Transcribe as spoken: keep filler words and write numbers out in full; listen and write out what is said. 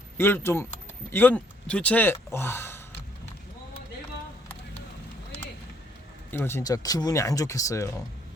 이걸 좀 이건 도대체 와, 이건 진짜 기분이 안 좋겠어요.